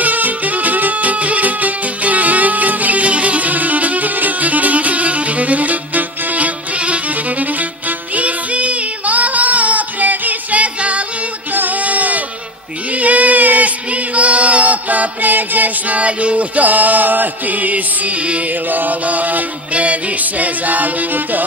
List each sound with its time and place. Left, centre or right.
0.0 s music: right
8.1 s child singing: right
11.5 s music: right
12.9 s a sound: right
18.5 s music: right